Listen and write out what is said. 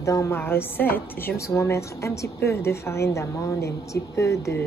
Dans ma recette, j'aime souvent mettre un petit peu de farine d'amande, un petit peu de